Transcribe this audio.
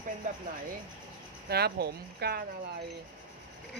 เป็นแบบไหน นะครับผมก้านอะไร